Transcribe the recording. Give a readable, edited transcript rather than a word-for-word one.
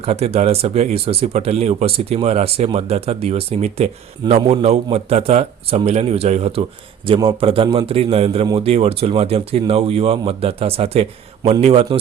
ખાતે ધારાસભ્ય ઈશ્વરસિંહ પટેલની ઉપસ્થિતિમાં રાષ્ટ્રીય મતદાતા દિવસ નિમિત્તે નમો નવ મતદાતા સંમેલન યોજાયું હતું, જેમાં પ્રધાનમંત્રી નરેન્દ્ર મોદીએ વર્ચ્યુઅલ માધ્યમથી નવ યુવા મતદાતા સાથે મનની વાતનું.